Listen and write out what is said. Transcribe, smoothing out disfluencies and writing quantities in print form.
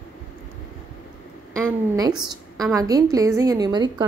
And next, I'm again placing a numeric